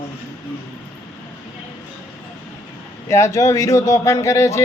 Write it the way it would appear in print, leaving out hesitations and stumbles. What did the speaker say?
આ જો વીરુ તોફાન કરે છે.